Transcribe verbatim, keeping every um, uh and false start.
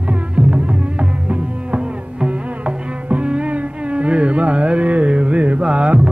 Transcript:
Re ba re re ba.